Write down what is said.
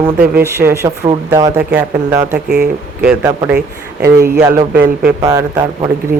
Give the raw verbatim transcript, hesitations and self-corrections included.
মধ্যে বেশ সব ফ্রুট দেওয়া থাকে, অ্যাপেল দেওয়া থাকে, তারপরে yellow bell paper, তারপরে গ্রিন।